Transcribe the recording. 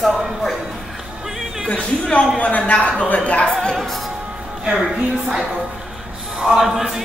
So important because you don't want to not go at God's pace and repeat a cycle, all due to